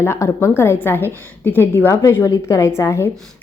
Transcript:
अर्पण करायचं आहे. तिथे दिवा प्रज्वलित करायचा आहे.